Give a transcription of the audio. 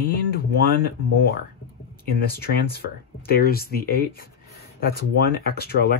Gained one more in this transfer. There's the eighth. That's one extra electron.